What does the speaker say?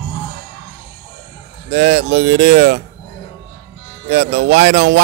That, look at there. Got the white on white.